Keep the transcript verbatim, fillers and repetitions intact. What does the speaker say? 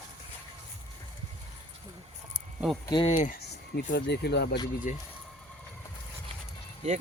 Okay મિત્રો, દેખી લો આ બાજુ બીજે. એક.